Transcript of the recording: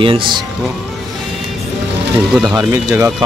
को इनको धार्मिक जगह का।